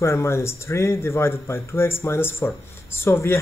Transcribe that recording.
Square minus 3 divided by 2x minus 4. So we